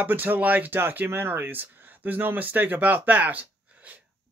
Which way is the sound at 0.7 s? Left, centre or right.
Right.